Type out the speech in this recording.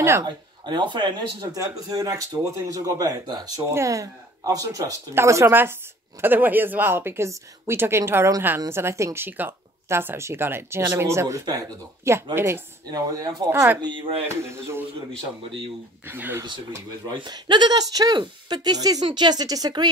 No. And in all fairness, since I've dealt with her next door, things have got better. So have some trust in me. That was from us, by the way, as well, because we took it into our own hands, and I think she got, that's how she got it. Do you know what I mean? So good, it's better though. Yeah, right? It is. You know, unfortunately, wherever you live, there's always going to be somebody you may disagree with, right? No, that's true. But this isn't just a disagreement.